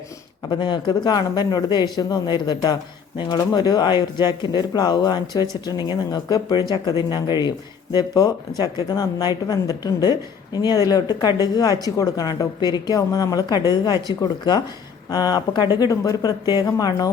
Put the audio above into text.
അപ്പോൾ നിങ്ങൾക്കിത് കാണുമ്പോൾ എന്നോട് ദേഷ്യം തോന്നരുത് കേട്ടോ. നിങ്ങളും ഒരു ആയുർജാക്കിന്റെ ഒരു പ്ലാവ് വാങ്ങിച്ചു വെച്ചിട്ടുണ്ടെങ്കിൽ നിങ്ങൾക്ക് എപ്പോഴും ചക്ക തിന്നാൻ കഴിയും. ഇതിപ്പോൾ ചക്കയൊക്കെ നന്നായിട്ട് വെന്തിട്ടുണ്ട്. ഇനി അതിലോട്ട് കടുക് കാച്ചി കൊടുക്കണം കേട്ടോ. ഉപ്പേരിക്കാവുമ്പോൾ നമ്മൾ കടുക് കാച്ചി കൊടുക്കുക. അപ്പോൾ കടുക് ഇടുമ്പോൾ ഒരു പ്രത്യേക മണവും.